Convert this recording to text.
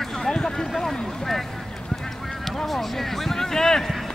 Dalej zapierdalamy. Brawo!